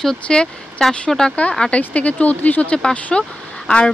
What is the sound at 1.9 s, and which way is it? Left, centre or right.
A woman's voice, left.